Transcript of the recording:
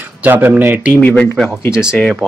जहाँ पे हमने टीम इवेंट में हॉकी जैसे बहुत।